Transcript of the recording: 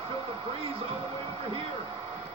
Feel the breeze all the way over here.